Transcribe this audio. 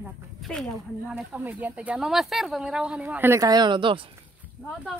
La tortilla, los animales, estos mis dientes ya no me sirven, mira los animales. Se le cayeron los dos. Los dos.